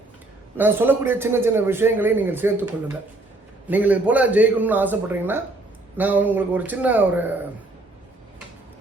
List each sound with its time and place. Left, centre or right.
0.5 s a man's voice: centre
3.7 s a man's voice: centre